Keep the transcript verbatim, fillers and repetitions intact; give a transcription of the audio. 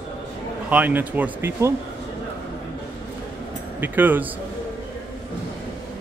High net worth people, because.